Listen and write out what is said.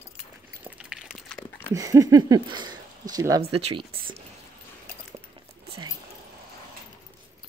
She loves the treats. Say.